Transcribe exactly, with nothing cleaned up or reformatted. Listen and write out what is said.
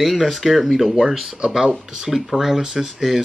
Thing that scared me the worst about the sleep paralysis is